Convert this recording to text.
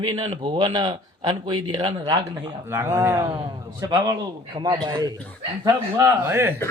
અને ભુવન અને કોઈ દેરાને રાગ નહીં આવે. રાગ નહીં આવે. સભાવાળું. ખમાબાઈ. અમથા ભુવા. ભાઈ.